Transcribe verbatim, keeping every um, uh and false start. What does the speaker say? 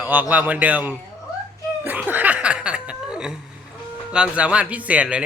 ออกมาเหมือนเดิม ความสามารถพิเศษเลย